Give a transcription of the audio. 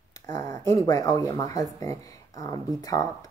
Anyway, oh yeah, my husband, we talked.